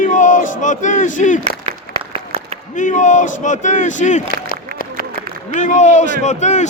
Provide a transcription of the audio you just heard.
Miłosz Matysik! Miłosz Matysik! Miłosz Matysik!